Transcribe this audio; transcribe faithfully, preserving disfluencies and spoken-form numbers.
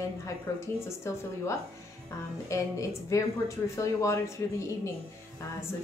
High protein, so still fill you up. Um, and it's very important to refill your water through the evening. Uh, so.